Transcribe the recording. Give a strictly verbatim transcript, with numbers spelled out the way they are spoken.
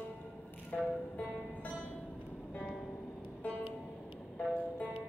(no speech)